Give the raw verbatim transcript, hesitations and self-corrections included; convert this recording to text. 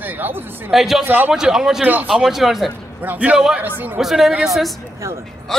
I was just Hey Joseph, I want you. I want you to. I want you to understand. You know what? What's your name again, sis? Helen.